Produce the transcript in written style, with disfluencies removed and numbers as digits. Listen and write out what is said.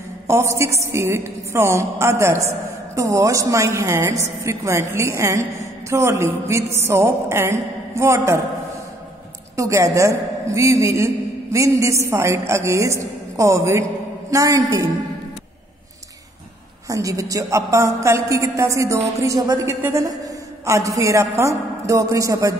Of 6 feet from others, to wash my hands frequently and thoroughly with soap and water. Together we will win this fight against COVID-19. ہاں جی بچیو، آپاں کل کی کیتا سی؟ دو اکھری شبد کیتے تے نا۔ اج فیر آپاں دو اکھری شبد۔